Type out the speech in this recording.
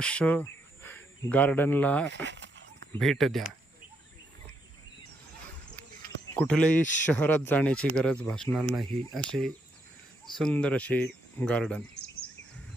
गार्डनला भेट द्या. कुठल्याही शहरात जाण्याची गरज भासणार नाही असे सुंदर असे गार्डन.